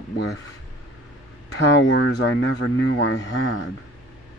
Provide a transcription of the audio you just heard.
With powers I never knew I had.